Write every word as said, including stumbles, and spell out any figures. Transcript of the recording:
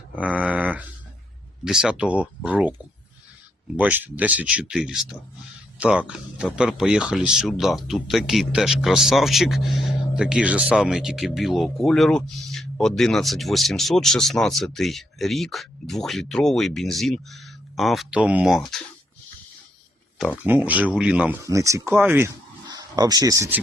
десятого року. Бачите, десять тисяч чотириста. Так, тепер поїхали сюди. Тут такий теж красавчик, такий же самий, тільки білого кольору. одинадцять тисяч вісімсот, шістнадцятий рік, двохлітровий бензин, автомат. Так, ну, Жигулі нам не цікаві. А взагалі, якщо.